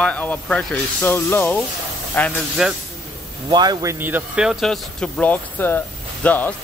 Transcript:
Our pressure is so low, and that's why we need filters to block the dust.